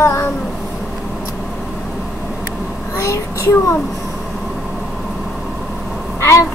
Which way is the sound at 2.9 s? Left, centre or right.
Left.